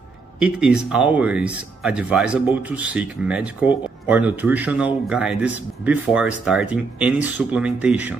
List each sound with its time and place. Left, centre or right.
0.4 s speech: centre